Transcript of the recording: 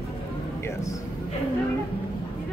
Yes.